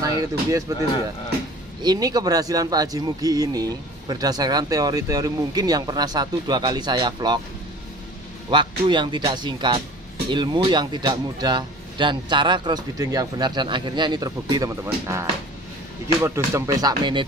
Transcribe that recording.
Itu biasa seperti itu ya. Ini keberhasilan Pak Haji Mugi ini berdasarkan teori-teori mungkin yang pernah satu dua kali saya vlog. Waktu yang tidak singkat, ilmu yang tidak mudah, dan cara crossbreeding yang benar, dan akhirnya ini terbukti, teman-teman. Nah, iki wedhus cempe sakmene.